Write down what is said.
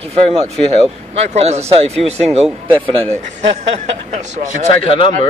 Thank you very much for your help. No problem. And as I say, if you were single, definitely. That's right. Should take her number.